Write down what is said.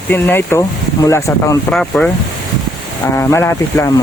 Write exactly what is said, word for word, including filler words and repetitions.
Na ito mula sa town proper, ah, malapit lamang.